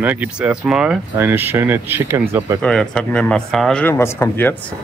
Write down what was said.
Ne, gibt's erstmal eine schöne Chicken-Suppe. So, jetzt hatten wir Massage. Was kommt jetzt?